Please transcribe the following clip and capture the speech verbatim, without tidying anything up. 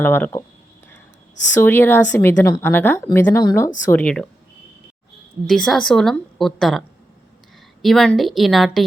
వరకు. సూర్యరాశి మిథునం, అనగా మిథునంలో సూర్యుడు. దిశాశూలం ఉత్తర. ఇవండి ఈనాటి.